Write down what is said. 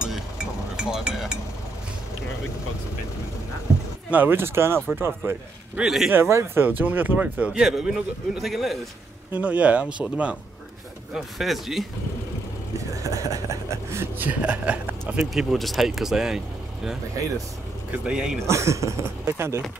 Probably 5 here. Right, we can bug some Benjamins on that. No, we're just going out for a drive quick. Really? Yeah, Rapefields. Do you want to go to the Rapefields? Yeah, but we're not taking letters. Yeah, not yet. I haven't sorted them out. Oh, fairs, G. Yeah. Yeah. I think people just hate because they ain't. Yeah? They hate us because they ain't us. They can do.